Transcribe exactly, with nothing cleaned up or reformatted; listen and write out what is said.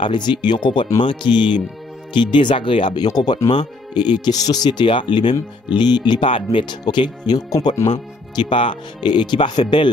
A vle di yon konpòtman ki ki dezagreyab, yon konpòtman e, e ke sosyete a li menm li, li pa admèt, ok? Yon konpòtman ki pa e, ki pa fè bèl.